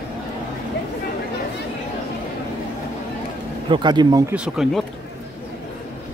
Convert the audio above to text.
Trocar de mão aqui, sou canhoto.